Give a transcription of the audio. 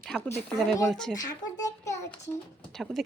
ঠাকুর দেখতে যাবে বলছে। ঠাকুর দেখতে যাচ্ছি। ঠাকুর।